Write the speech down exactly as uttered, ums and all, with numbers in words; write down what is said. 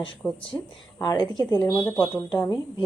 করছি। আর এদিকে তেলের মধ্যে পটলটা আমি।